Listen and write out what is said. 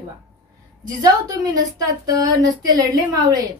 जिजाऊ तुम्ही नसतात तर नसते लढले मावळे.